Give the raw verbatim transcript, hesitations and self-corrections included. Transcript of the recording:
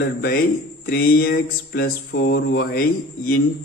By three x plus four y into.